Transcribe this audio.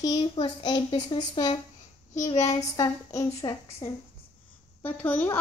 He was a businessman. He ran stock insurance. But Tony.